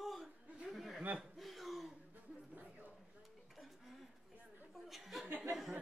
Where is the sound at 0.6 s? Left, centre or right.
Centre.